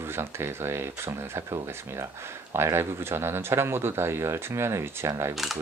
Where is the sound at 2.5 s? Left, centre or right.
Right.